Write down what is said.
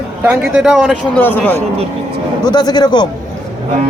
টাঙ্কি তো এটা অনেক সুন্দর আছে ভাই। দুধ আছে কিরকম?